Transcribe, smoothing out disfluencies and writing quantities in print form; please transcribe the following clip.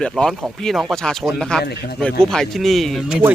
ดือดร้อนของพี่น้องประชาชนนะครับ หน่วยกู้ภัยที่นี่ช่วย